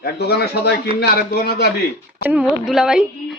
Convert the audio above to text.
এক দোকানে সদাই কিনে আরেক দোকানে যাবি। মোর দুলাভাই।